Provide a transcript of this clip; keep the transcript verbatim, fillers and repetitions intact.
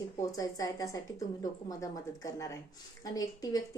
पोहोचायचं आहे, त्यासाठी तुम्ही लोक मला मदत करणार आहे. आणि एकटी व्यक्ती.